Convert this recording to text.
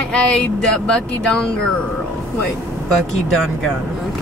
A Bucky Dun Girl. Wait. Bucky Done Gun.